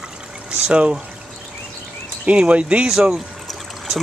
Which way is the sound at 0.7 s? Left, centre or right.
Right.